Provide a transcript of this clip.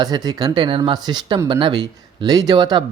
પાસેથી કન્ટેનરમાં સિસ્ટમ બનાવી લઈ જવાતા.